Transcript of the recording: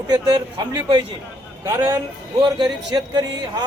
कुठे तर थांबली पाहिजे, कारण गोरगरीब शेतकरी हा.